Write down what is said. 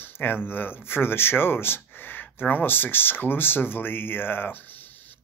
And for the shows, they're almost exclusively.